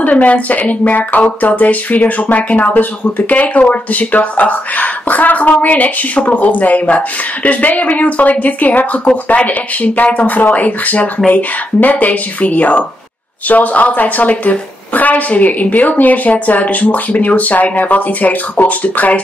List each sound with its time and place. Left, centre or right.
0.0 s speech: left